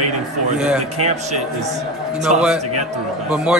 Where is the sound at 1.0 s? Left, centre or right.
Right.